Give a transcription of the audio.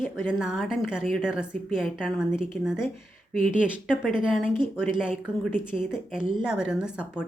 ഒരു നാടൻ കറിയുടെ റെസിപ്പി ആയിട്ടാണ് വന്നിരിക്കുന്നത്. വീഡിയോ ഇഷ്ടപ്പെടുകയാണെങ്കിൽ ഒരു ലൈക്കും കൂടി ചെയ്ത് എല്ലാവരും ഒന്ന് സപ്പോർട്ട്.